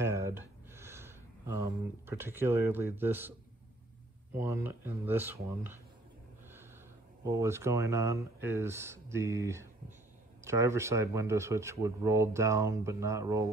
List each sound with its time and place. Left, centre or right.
0.0 s speech: centre
7.2 s speech: centre